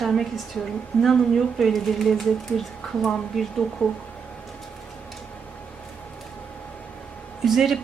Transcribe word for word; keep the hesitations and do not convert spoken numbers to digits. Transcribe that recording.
Göstermek istiyorum. İnanın yok böyle bir lezzet, bir kıvam, bir doku. Üzeri